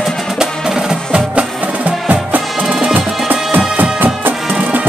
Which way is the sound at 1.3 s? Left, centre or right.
Right.